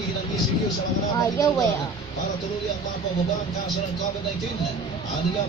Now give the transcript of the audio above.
Ng ECQ sa mga Are you aware? Para tuluyang mapababa ang kaso ng COVID-19. Anila.